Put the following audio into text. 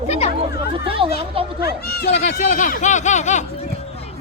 붙어! 왜 아무도 안 붙어? 시아라 가, 시아라 가, 가, 가, 가.